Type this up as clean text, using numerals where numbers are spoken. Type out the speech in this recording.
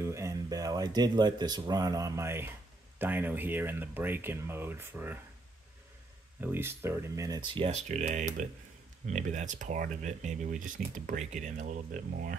Endbell. I did let this run on my dyno here in the break-in mode for at least 30 minutes yesterday, but maybe that's part of it. Maybe we just need to break it in a little bit more.